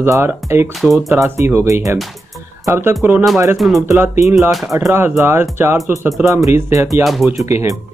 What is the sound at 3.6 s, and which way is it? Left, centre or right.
Speech, centre.